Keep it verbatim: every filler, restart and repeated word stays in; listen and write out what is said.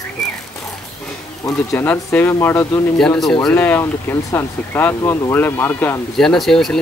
ಒಂದು ಜನರ ಸೇವೆ ಮಾಡೋದು ನಿಮ್ಗೆ ಒಂದು ಒಳ್ಳೆಯ ಒಂದು ಕೆಲಸ ಅನ್ಸುತ್ತಾ ಅಥವಾ ಒಂದು ಒಳ್ಳೆ ಮಾರ್ಗ? ಜನ ಸೇವೆ.